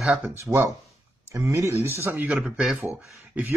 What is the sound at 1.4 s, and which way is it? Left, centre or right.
Speech, right.